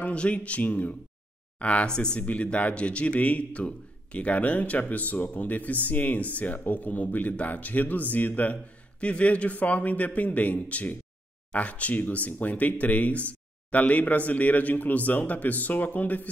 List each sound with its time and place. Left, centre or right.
0.0 s a man's voice: left